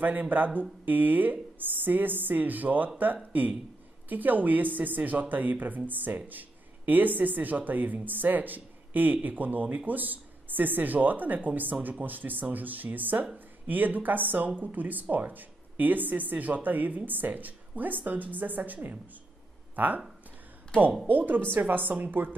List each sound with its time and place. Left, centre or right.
0.0 s speech: right
21.1 s speech: right